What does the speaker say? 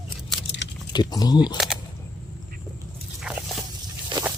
จุดนี้